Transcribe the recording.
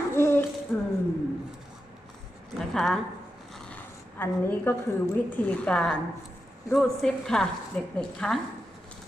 อีก นะคะ อันนี้ก็คือวิธีการ รูดซิปค่ะ เด็กๆคะ